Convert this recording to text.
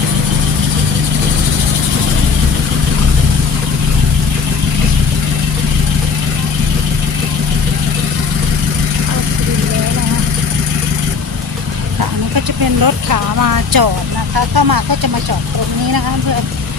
เข้าสุรินทร์แล้วนะคะ ค่ะอันนี้ก็จะเป็นรถขามาจอดนะคะ เข้ามาก็จะมาจอดตรงนี้นะคะเพื่อน